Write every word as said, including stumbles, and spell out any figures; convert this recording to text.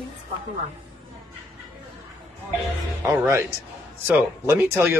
All right. So let me tell you.